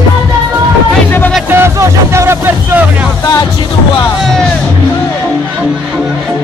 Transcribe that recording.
Noi siamo cacciato solo 100 euro a persona! Mortacci tua!